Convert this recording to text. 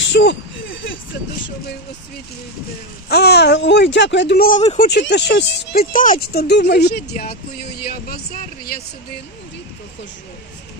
Що? За те, що ви освітлюєте. А, ой, дякую. Я думала, ви хочете щось спитати, то думаю. Дуже дякую. Я базар, я сюди, ну, рідко ходжу.